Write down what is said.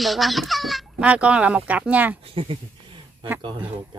Được không? Ba con là một cặp nha. Ba con là một cặp.